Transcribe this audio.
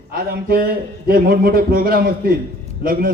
आज आमचे जे मोठमोठे प्रोग्राम असतील, लग्न.